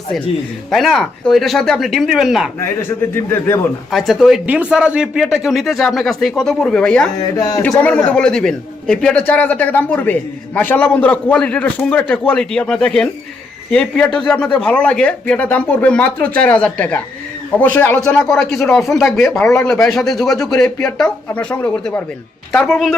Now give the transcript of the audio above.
জি। তাই না? তো এটার সাথে আপনি ডিম দিবেন না? না, এটার সাথে ডিমটা দেবো না। আচ্ছা, তো এই ডিম ছাড়া যদি পেয়ারটা কেউ নিতে চায় আপনার কাছ থেকে কত পড়বে ভাইয়া? হ্যাঁ, এটা একটু কমের মধ্যে বলে দিবেন। এই পেয়ারটা 4000 টাকা দাম পড়বে। মাশাআল্লাহ বন্ধুরা, কোয়ালিটিটা সুন্দর একটা কোয়ালিটি আপনারা দেখেন। এই পেয়ারটা যদি আপনাদের ভালো লাগে, পেয়ারটার দাম পড়বে মাত্র 4000 টাকা। অবশ্যই আলোচনা করা কিছুটা অপশন থাকবে। ভালো লাগলে ভাইয়ের সাথে যোগাযোগ করে এই পেয়ারটাও আপনারা সংগ্রহ করতে পারবেন। তারপর বন্ধুরা।